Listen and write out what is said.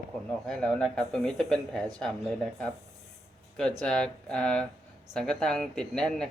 ขนออกให้แล้วนะครับ ตรงนี้จะเป็นแผลฉ่ำเลยนะครับ เกิดจาก สังกะตังติดแน่นนะ